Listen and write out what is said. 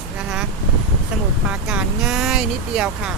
นะคะ สมุทรปราการง่ายนิดเดียวค่ะ